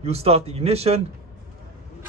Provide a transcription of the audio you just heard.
You start the ignition.